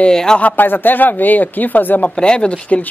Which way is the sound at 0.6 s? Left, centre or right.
Left.